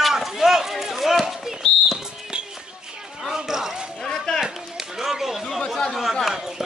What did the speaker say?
שמור! קרוב! 4. יונתן! שלא יעבור. כדור בצד, יונתן.